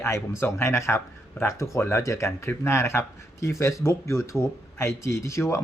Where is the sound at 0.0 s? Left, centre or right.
Left.